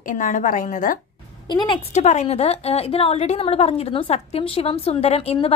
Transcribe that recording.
എന്നാണ് പറയുന്നത്. ഇനി നെക്സ്റ്റ് പറയുന്നത്, ഇതിൽ ഓൾറെഡി നമ്മൾ പറഞ്ഞിരുന്നു സത്യം ശിവം സുന്ദരം എന്ന്.